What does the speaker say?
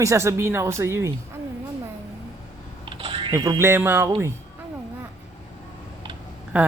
May sasabihin ako sa iyo eh. Ano naman? May problema ako eh. Ano nga?